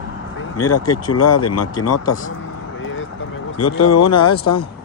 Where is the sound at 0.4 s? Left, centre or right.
Left.